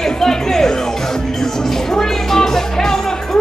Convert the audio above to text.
It's like this. Scream on the count of three.